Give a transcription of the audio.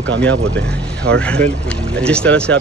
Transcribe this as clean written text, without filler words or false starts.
कामयाब होते हैं। और जिस तरह से आप।